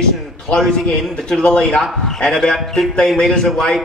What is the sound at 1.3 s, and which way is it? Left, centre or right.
A man's voice, centre.